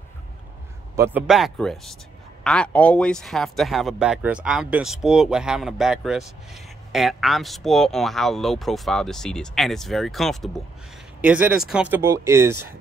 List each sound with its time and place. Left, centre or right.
0.9 s speech: centre